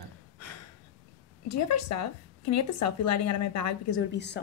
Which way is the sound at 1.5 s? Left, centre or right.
Left.